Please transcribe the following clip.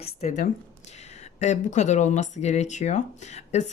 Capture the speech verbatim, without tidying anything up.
İstedim. E, bu kadar olması gerekiyor. E,